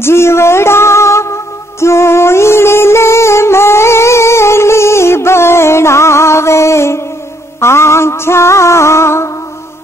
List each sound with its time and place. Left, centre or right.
0.0 s music: left